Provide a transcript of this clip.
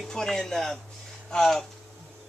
Put in.